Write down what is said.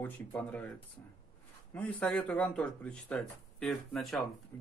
Очень понравится. Ну и советую вам тоже прочитать перед началом.